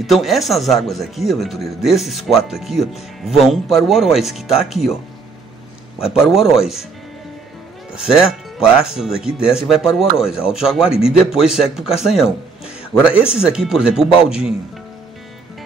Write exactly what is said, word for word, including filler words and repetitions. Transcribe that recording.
Então essas águas aqui, aventureiro, desses quatro aqui, ó, vão para o Orós, que está aqui, ó. Vai para o Orós. Tá certo? Passa daqui, desce e vai para o Orós, Alto Jaguaribe, e depois segue para o Castanhão. Agora, esses aqui, por exemplo, o Baldinho.